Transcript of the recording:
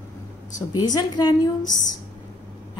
So basal granules.